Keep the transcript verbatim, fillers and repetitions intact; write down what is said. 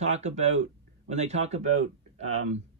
Talk about when they talk about um,